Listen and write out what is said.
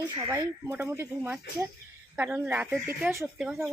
সবাই মোটামুটি ঘুমাচ্ছে, কারণ রাতের দিকে সত্যি কথা।